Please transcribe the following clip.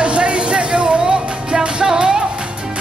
声音借给我，蒋少宏。